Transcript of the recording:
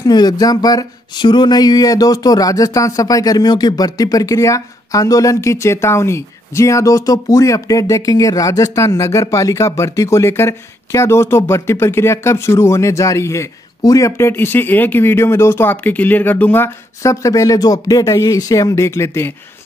News exam पर शुरू नहीं हुई है दोस्तों राजस्थान सफाई कर्मियों की भर्ती प्रक्रिया, आंदोलन की चेतावनी। जी हां दोस्तों, पूरी अपडेट देखेंगे राजस्थान नगर पालिका भर्ती को लेकर। क्या दोस्तों भर्ती प्रक्रिया कब शुरू होने जा रही है, पूरी अपडेट इसी एक ही वीडियो में दोस्तों आपके क्लियर कर दूंगा। सबसे पहले जो अपडेट आई है इसे हम देख लेते हैं।